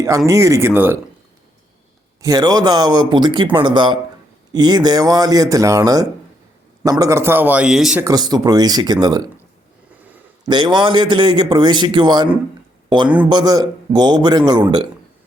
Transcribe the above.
അംഗീകരിക്കുന്നത്. ഹെരോദാവ് പുതുക്കി പണിത ഈ ദേവാലയത്തിലാണ് നമ്മുടെ കർത്താവായ യേശു ക്രിസ്തു പ്രവേശിക്കുന്നത്. ദേവാലയത്തിലേക്ക് പ്രവേശിക്കുവാൻ 9 ഗോപുരങ്ങളുണ്ട്.